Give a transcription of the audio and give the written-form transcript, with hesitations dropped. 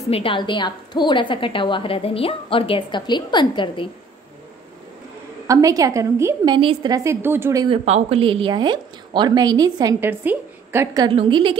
इसमें डाल दें आप थोड़ा सा कटा हुआ हरा धनिया और गैस का फ्लेम बंद कर दें। अब मैं क्या करूँगी, मैंने इस तरह से दो जुड़े हुए पाव को ले लिया है और मैं इन्हें सेंटर से कट कर लूँगी, लेकिन।